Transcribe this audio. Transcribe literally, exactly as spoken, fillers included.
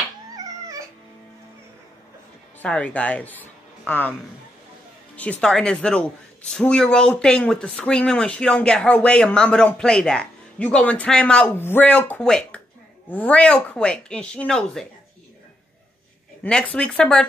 Sorry, guys. Um, she's starting this little two-year-old thing with the screaming when she don't get her way, and mama don't play that. You go in timeout real quick. Real quick. And she knows it. Next week's her birthday.